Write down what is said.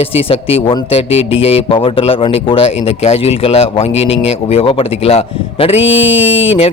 ST Sakthi 130 DI power tiller வண்டி கூட இந்த கேஜுவல்களை வாங்கி நீங்கள் உபயோகப்படுத்திக்கலாம். நன்றி.